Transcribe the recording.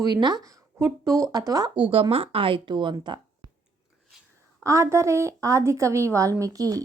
ಹೂವಿನ ಹುಟ್ಟು ಅಥವಾ ಉಗಮ ಆಯಿತು ಅಂತ. ಆದರೆ ಆದಿಕವಿ ವಾಲ್ಮೀಕಿ.